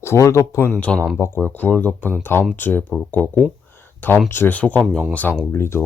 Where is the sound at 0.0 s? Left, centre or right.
Left.